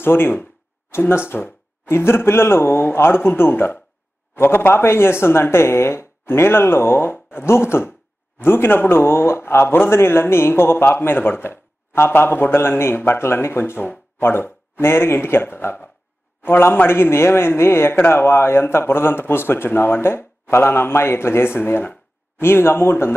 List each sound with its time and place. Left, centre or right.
0.0 s speech: left